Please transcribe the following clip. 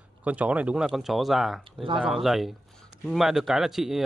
Con chó này đúng là con chó già, da nó dày. Nhưng mà được cái là chị.